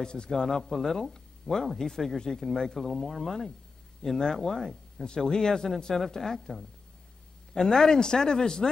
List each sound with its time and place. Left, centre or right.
0.0 s speech: left
7.5 s speech: centre